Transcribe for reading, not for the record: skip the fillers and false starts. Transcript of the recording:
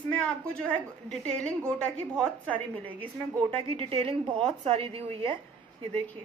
इसमें आपको जो है डिटेलिंग गोटा की बहुत सारी मिलेगी। इसमें गोटा की डिटेलिंग बहुत सारी दी हुई है, ये देखिए।